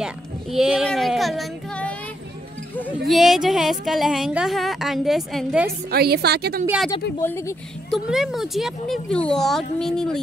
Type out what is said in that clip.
ये है, ये जो है इसका लहंगा है and this and this. और ये फाके तुम भी आ जाओ, फिर बोल देगी तुमने मुझे अपने व्लॉग में नहीं।